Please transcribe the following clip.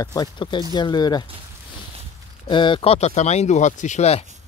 Vagytok egyenlőre. Kata, te már indulhatsz is le.